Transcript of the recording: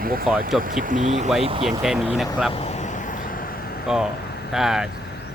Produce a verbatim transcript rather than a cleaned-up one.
ผมก็ขอจบคลิปนี้ไว้เพียงแค่นี้นะครับ ก็ถ้า